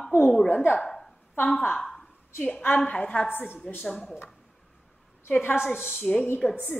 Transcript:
古人的方法去安排他自己的生活，所以他是学一个字。